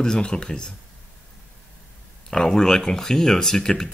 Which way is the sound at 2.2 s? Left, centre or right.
Centre.